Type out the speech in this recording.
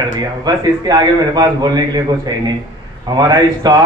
दिया। बस इसके आगे मेरे पास बोलने के लिए कुछ है नहीं। हमारा स्टाफ।